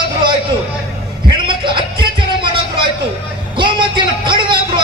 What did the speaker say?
ಆಯ್ತು, ಹೆಣ್ಮಕ್ಳು ಅತ್ಯಾಚಾರ ಮಾಡೋದ್ರು ಆಯ್ತು, ಗೋಮಾತೆಯನ್ನು ಕಡಿದಾದ್ರೂ.